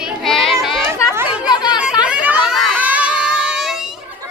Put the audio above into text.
হ্যাঁ।